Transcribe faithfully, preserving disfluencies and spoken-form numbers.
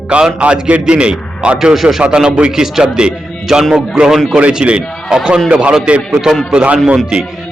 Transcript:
কারণ আজকের দিনেই আঠেরোশো সাতানব্বই খ্রিস্টাব্দে জন্মগ্রহণ করেছিলেন অখণ্ড ভারতের প্রথম প্রধানমন্ত্রী।